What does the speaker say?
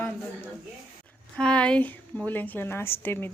Hi, ಮೂಲೆಂಕ್ಲೆನ Ashtami.